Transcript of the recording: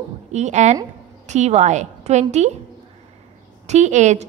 E N T Y, 20. T H.